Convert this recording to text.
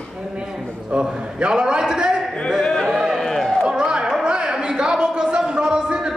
Amen. So, y'all all right today? Yeah. All right, all right. I mean, God woke us up and brought us here.